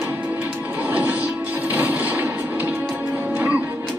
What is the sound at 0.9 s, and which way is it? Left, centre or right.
Music, right.